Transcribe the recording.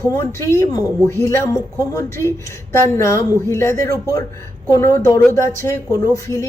মুখ্যমন্ত্রী, মহিলা মুখ্যমন্ত্রী, তার না মহিলাদের ওপর কোনো দরদ আছে, কোনো ফিলিং।